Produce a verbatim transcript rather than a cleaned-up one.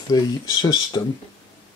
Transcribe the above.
The system.